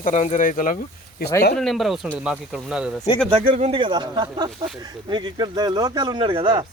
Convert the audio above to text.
మంది రైతులకు. రైతుల నెంబర్ అవసరం లేదు మాకు, ఇక్కడ ఉన్నారు కదా. మీకు దగ్గరకు ఉంది కదా, మీకు ఇక్కడ లోకల్ ఉన్నాడు కదా.